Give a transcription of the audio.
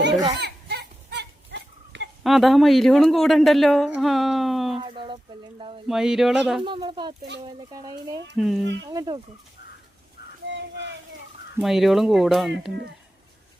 അതാ മയിലുകളും കൂടെ ഉണ്ടല്ലോ. ആ മയിലുകളതാ. മയിലുകളും കൂടെ വന്നിട്ടുണ്ട്.